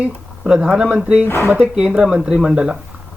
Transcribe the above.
ಪ್ರಧಾನಮಂತ್ರಿ ಮತ್ತು ಕೇಂದ್ರ ಮಂತ್ರಿಮಂಡಲ.